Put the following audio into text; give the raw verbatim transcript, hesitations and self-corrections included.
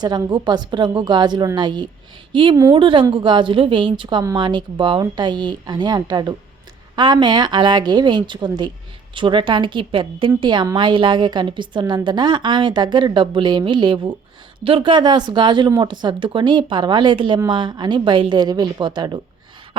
రంగు, పసుపు రంగు గాజులున్నాయి. ఈ మూడు రంగు గాజులు వేయించుకోమ్మా, నీకు బాగుంటాయి అని అంటాడు. ఆమె అలాగే వేయించుకుంది. చూడటానికి పెద్దింటి అమ్మాయిలాగే కనిపిస్తున్నందున ఆమె దగ్గర డబ్బులేమీ లేవు. దుర్గాదాసు గాజుల మూట సర్దుకొని పర్వాలేదులేమ్మా అని బయలుదేరి వెళ్ళిపోతాడు.